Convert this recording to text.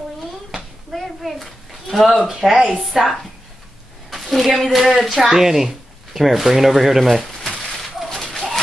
Okay, stop. Can you get me the trash? Danny, come here. Bring it over here to me.